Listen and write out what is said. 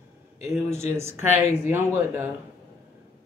It was just crazy. On what though?